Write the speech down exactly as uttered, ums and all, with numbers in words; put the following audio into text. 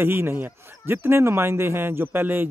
ही नहीं है। जितने नुमाइंदे हैं जो पहले।